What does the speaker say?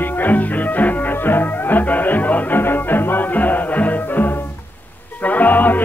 Eső csendesen, lepereg a deretem a mereden.